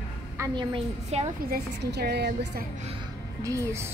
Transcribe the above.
A minha mãe, se ela fizesse skincare, ela ia gostar disso.